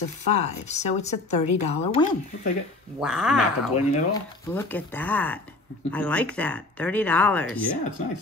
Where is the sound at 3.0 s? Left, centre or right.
Centre.